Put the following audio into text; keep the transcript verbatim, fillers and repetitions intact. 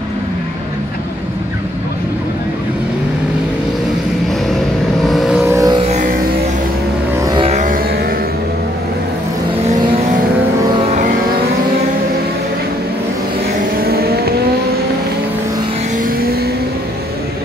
(no speech)